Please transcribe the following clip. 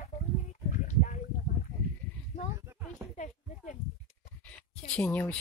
Течение очень.